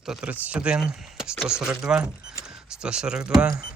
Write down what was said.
131, 142, 142.